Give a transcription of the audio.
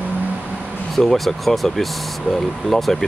So what's the cause of this loss of appetite?